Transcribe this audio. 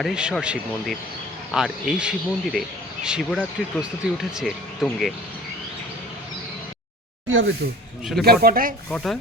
ঝাড়েশ্বর শিব মন্দির। আর এই শিব মন্দিরে শিবরাত্রির প্রস্তুতি উঠেছে তুঙ্গে। হবে তো বিকাল কটায়? কটায়?